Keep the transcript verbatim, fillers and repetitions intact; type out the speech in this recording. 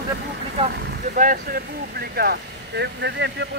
Pubblica debba essere pubblica. E un esempio.